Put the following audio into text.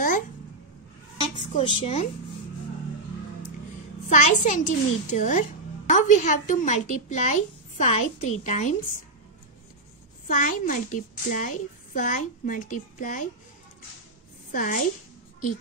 Next question, 5 centimeter. Now we have to multiply 5 3 times. 5 multiply 5 multiply 5.